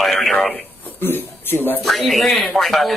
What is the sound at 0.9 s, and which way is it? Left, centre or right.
Speech, left.